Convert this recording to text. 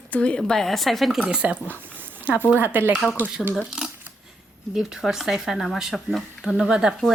তুই সাইফান কি দিয়েছে আপু? আপুর হাতের লেখাও খুব সুন্দর। গিফট ফর সাইফান, আমার স্বপ্ন। ধন্যবাদ আপু।